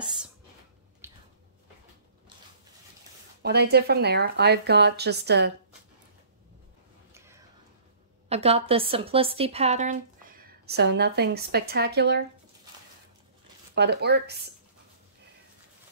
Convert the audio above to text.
What I did from there, I've got this simplicity pattern, so nothing spectacular, but it works.